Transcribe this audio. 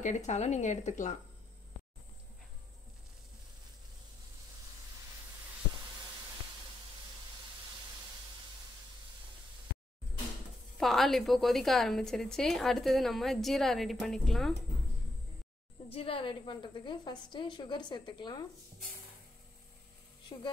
கிடைச்சாலும் நீங்கள் எடுத்துக்கலாம். பால் இப்போ கொதிக்க ஆரம்பிச்சிருச்சு. அடுத்தது நம்ம ஜீரா ரெடி பண்ணிக்கலாம். ஜீரா ரெடி பண்ணுறதுக்கு ஃபஸ்ட்டு சுகர் சேர்த்துக்கலாம். சுகர்.